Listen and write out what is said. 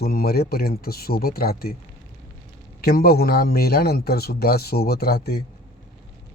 मरेपर्यंत सोबत राहते, किंबहुना मेल्यानंतरसुद्धा सोबत राहते.